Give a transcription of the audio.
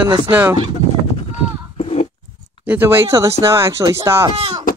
In the snow. You have to wait till the snow actually stops.